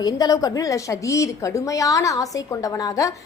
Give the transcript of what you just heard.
எந்த அளவுக்கு அப்படின்னா ஷதீத், கடுமையான ஆசை கொண்டவனாக.